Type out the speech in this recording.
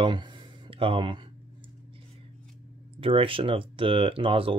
Direction of the nozzle